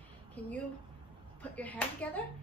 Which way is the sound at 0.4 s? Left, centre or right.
Centre.